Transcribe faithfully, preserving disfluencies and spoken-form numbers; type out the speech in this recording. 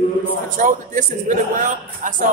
Controlled the distance really well. I saw.